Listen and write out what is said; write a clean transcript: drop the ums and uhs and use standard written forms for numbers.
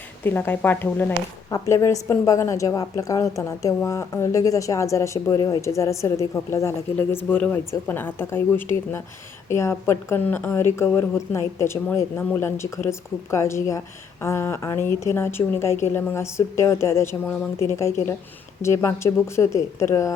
तिला काही पाठवलं नाही. आपल्या वेळेस पण बघा ना, जेव्हा आपला काळ होता ना तेव्हा लगेच असे आजार असे बरे व्हायचे. जरा सर्दी खोकला झाला की लगेच बरं व्हायचं. पण आता काही गोष्टी आहेत ना या पटकन रिकवर होत नाहीत. त्याच्यामुळे आहेत ना मुलांची खरंच खूप काळजी घ्या. आणि इथे ना चिवने काय केलं, मग आज सुट्ट्या होत्या त्याच्यामुळं मग तिने काय केलं, जे मागचे बुक्स होते तर.